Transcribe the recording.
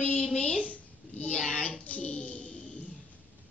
Miss Yankee.